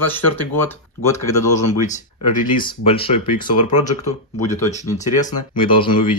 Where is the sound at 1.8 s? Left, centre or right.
Left.